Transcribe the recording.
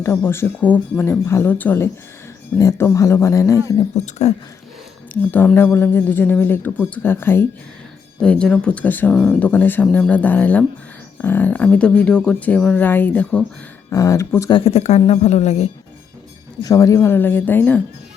বসে খুব মানে ভালো চলে, মানে এত ভালো বানায় না এখানে ফুচকা। তো আমরা বললাম যে দুজনে মিলে একটু ফুচকা খাই, তো এর জন্য ফুচকার দোকানের সামনে আমরা দাঁড়ালাম। আর আমি তো ভিডিও করছি এবং রাই দেখো। আর ফুচকা খেতে কার না ভালো লাগে, সবারই ভালো লাগে তাই না?